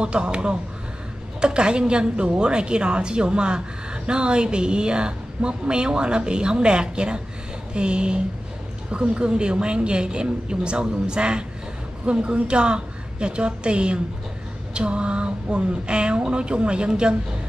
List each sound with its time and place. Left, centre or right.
0.0 s a woman's voice: right